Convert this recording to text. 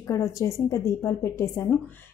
ఇక్కడ వచ్చేసి ఇంకా దీపాలు పెట్టేశాను.